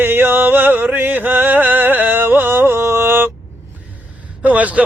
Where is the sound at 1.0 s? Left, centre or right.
Right.